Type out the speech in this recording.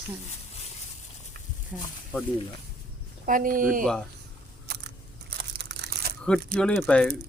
ค่ะ พอดีละ วันนี้ คิดว่าคิดอยู่เลยไป